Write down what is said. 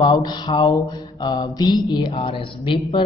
About how VARS, vapor